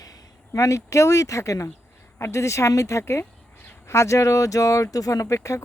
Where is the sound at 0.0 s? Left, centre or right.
Left.